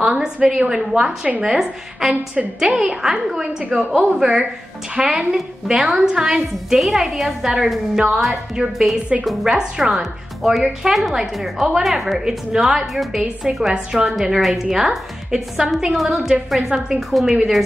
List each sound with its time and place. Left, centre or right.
0.0 s a sound: right
0.5 s a woman's voice: centre
9.2 s a woman's voice: centre
11.8 s a woman's voice: centre
16.6 s a woman's voice: centre